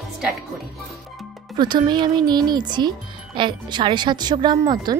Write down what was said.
Start করি। প্রথমেই আমি নিয়ে নিয়েছি 750 গ্রাম মতন।